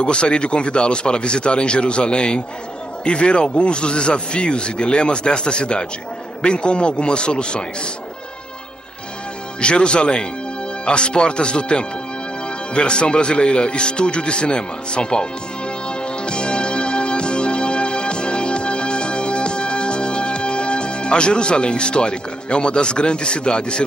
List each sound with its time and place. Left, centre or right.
0.0 s speech: left
9.6 s speech: left
15.9 s music: left